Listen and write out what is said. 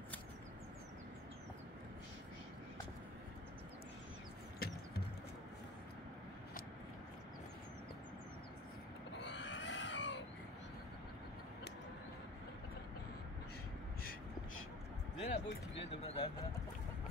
زینب، بوی کلیه دوره دار.